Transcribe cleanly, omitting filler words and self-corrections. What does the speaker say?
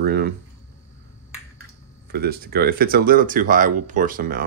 Room for this to go. If it's a little too high, we'll pour some out.